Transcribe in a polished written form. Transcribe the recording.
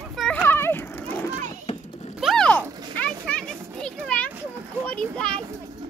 For hi. Ball. I'm trying to sneak around to record you guys.